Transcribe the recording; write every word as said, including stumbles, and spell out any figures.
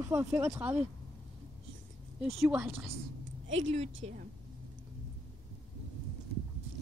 For femogtredive syvoghalvtreds. Ikke lyt til ham.